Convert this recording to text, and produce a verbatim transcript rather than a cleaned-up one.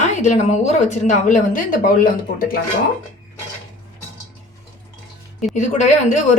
இதில் நம்ம ஊற வச்சிருந்த அவலை வந்து இந்த பவுலில் வந்து போட்டுக்கலாம். இப்போ இது கூடவே வந்து ஒரு